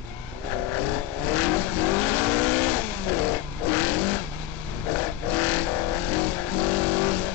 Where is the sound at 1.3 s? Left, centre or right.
Left.